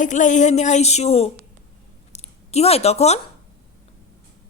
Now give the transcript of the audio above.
একলা এখানে আইসো, কি হয় তখন?